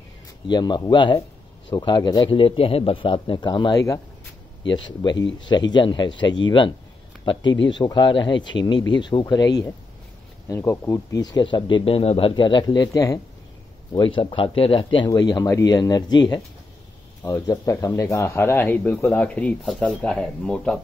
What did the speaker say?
यह महुआ है, सुखा के रख लेते हैं, बरसात में काम आएगा। ये वही सहीजन है, सजीवन पत्ती भी सुखा रहे हैं, छीमी भी सूख रही है। इनको कूट पीस के सब डिब्बे में भर के रख लेते हैं, वही सब खाते रहते हैं, वही हमारी एनर्जी है। और जब तक हमने कहा हरा है, बिल्कुल आखिरी फसल का है, मोटा।